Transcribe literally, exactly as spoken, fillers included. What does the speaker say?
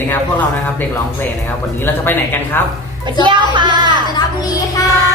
นะครับพวกเรานะครับเด็กร้องเพลงนะครับ วันนี้เราจะไปไหนกันครับ ไปเที่ยวค่ะ กาญจนบุรีค่ะ